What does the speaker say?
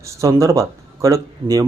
संदर्भात कडक नियम.